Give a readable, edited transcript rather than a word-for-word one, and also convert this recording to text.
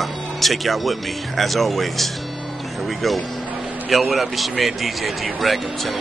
Take y'all with me, as always. Here we go. Yo, what up? It's your man DJ D-Rec. I'm chilling.